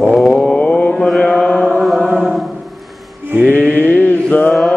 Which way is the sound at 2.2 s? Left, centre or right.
Centre.